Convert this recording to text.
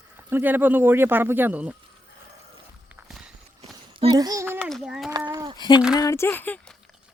എനിക്ക് ചിലപ്പോൾ ഒന്ന് കോഴിയെ പറപ്പിക്കാൻ തോന്നും. എങ്ങനെ കാണിച്ചേ?